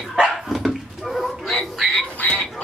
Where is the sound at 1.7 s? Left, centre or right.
Centre.